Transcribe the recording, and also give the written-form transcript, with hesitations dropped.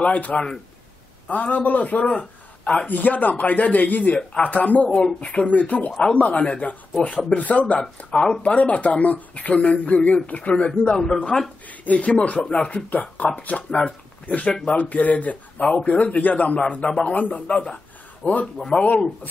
Алай айтханын. Аны бла сора, иги адам къайда дегиди, атамы ол инструментин алмагъан эди. Ол бир солдат алып барып атамы инструментин кёрген, инструментин да алдыргъан, эки мешок нартюх да, къапчыкъ нартюх, эшек бла алып келеди. Ма ол кёреди, иги адамлары да болгъанды анда да. Вот, ма ол.